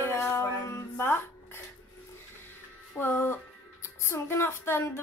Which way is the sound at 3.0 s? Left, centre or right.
Centre.